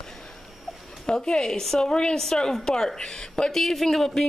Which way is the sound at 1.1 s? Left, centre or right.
Centre.